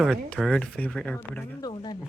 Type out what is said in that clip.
Our third favorite airport, I guess.